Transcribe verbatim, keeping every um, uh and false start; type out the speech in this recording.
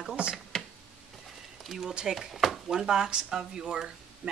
You will take one box of your